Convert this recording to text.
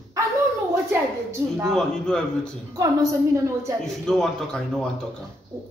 I no know wetin I dey do now. You know everything. God know say me no know wetin I dey do. If you no wan talk am, you no wan talk am.